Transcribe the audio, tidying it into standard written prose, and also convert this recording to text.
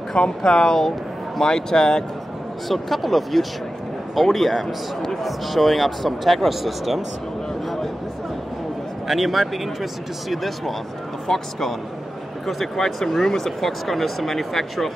Compal, Mitec, so a couple of huge ODMs showing up some Tegra systems. And you might be interested to see this one, the Foxconn, because there are quite some rumors that Foxconn is the manufacturer of